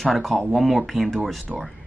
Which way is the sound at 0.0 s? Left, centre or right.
Centre.